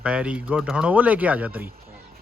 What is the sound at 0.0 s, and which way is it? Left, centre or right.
A man's voice, centre.